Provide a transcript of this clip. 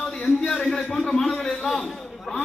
எம்ஜிஆர் எங்களை போன்ற மாணவர்கள் எல்லாம்.